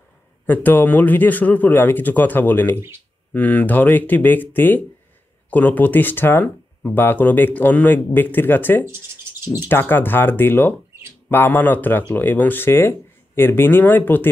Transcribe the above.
তো মূল ভিডিও শুরুর পূর্বে আমি কিছু কথা বলে নিই। ধরো একটি ব্যক্তি কোনো প্রতিষ্ঠান বা কোনো ব্যক্তি অন্য এক ব্যক্তির কাছে টাকা ধার দিল বা আমানত রাখলো এবং সে এর বিনিময়ে প্রতি